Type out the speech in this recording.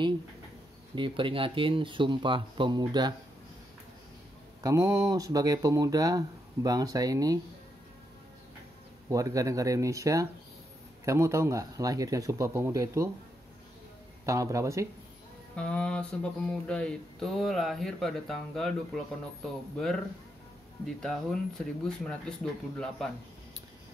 Diperingatin Sumpah Pemuda. Kamu sebagai pemuda bangsa ini, warga negara Indonesia, kamu tahu nggak lahirnya Sumpah Pemuda itu tanggal berapa sih? Sumpah Pemuda itu lahir pada tanggal 28 Oktober di tahun 1928.